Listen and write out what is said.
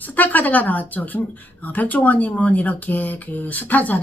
스타 카드가 나왔죠. 백종원님은 이렇게 그 스타잖아요.